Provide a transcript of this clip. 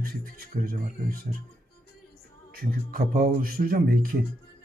Yükseklik çıkaracağım arkadaşlar. Çünkü kapağı oluşturacağım ya 2.